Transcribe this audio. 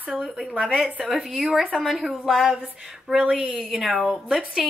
Absolutely love it. So if you are someone who loves really, you know, lip stain